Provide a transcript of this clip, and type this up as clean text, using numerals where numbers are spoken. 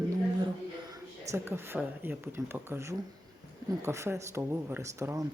Номеру. Це кафе, я потім покажу. Ну, кафе, столова, ресторан.